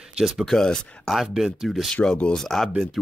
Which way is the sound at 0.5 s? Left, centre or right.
Centre.